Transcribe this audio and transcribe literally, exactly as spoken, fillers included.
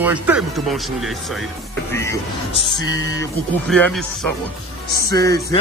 Três, muito bom, Chun-Li, é isso aí. Cinco, cumpri a missão. Seis,